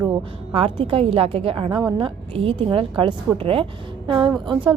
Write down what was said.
ಆರ್ಥಿಕ ಇಲಾಖೆಗೆ ಹಣವನ್ನು ಈ ತಿಂಗಳಲ್ಲಿ ಕಳಿಸ್ಬಿಟ್ರೆ ಒಂದು ಸ್ವಲ್ಪ.